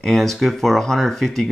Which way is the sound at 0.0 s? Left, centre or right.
Centre.